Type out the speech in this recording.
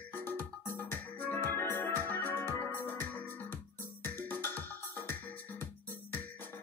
(no speech)